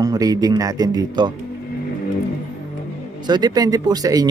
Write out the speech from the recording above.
Reading natin dito. So, depende po sa inyo.